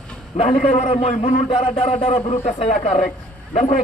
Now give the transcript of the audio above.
Ndax li koy waral mooy mënul dara dara dara bu dul tas sa yaakaar rek da nga koy.